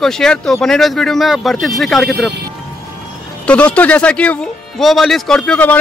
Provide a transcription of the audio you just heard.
को शेयर। तो बने रहो इस वीडियो में, बढ़ते दूसरी कार की तरफ। तो दोस्तों जैसा कि वो वाली स्कॉर्पियो के बारे